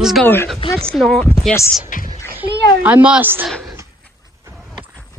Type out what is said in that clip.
Let's go. That's not. Yes. Cleo. I must.